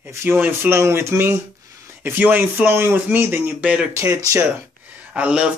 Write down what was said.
If you ain't flowing with me, if you ain't flowing with me, then you better catch up. I love.